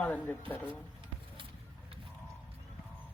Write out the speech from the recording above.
సమాధానం చెప్తారు?